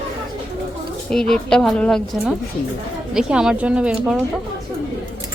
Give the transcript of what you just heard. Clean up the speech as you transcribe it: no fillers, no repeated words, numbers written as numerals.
এই রেডটা ভালো লাগছে না? দেখি আমার জন্য বের করো তো।